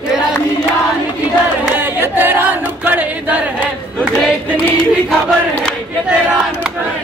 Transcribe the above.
तेरा ध्यान किधर है, ये तेरा नुक्कड़ इधर है, तुझे इतनी भी खबर है कि तेरा नुक्कड़।